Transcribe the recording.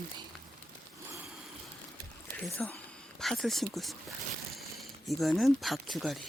그래서 팥을 심고 있습니다. 이거는 박주가리.